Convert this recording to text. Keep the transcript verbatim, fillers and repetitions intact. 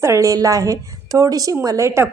तळलेलं आहे. थोडीशी मलाई टाकून.